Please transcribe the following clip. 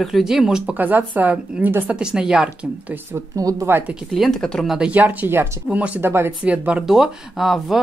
Людей может показаться недостаточно ярким. То есть вот, ну вот бывают такие клиенты, которым надо ярче, ярче. Вы можете добавить цвет бордо в